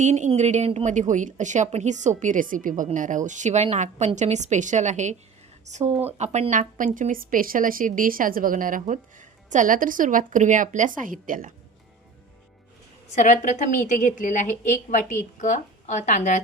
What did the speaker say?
3 इंग्रेडियंटमध्ये होईल अशी आपण ही सोपी रेसिपी बघणार आहोत. शिवाय नागपंचमी स्पेशल आहे, सो आपण नागपंचमी स्पेशल अशी डिश आज बघणार आहोत. चला तर सुरुवात करूया आपल्या साहित्याला. सर्वात प्रथम मी इथे घेतलेलं आहे 1 वाटी इतकं तांदळाचं.